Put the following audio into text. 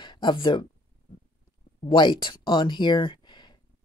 of the white on here.